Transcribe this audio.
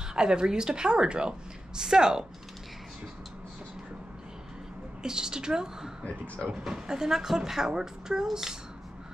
I've ever used a power drill. So it's just a drill. It's just a drill? I think so. Are they not called power drills?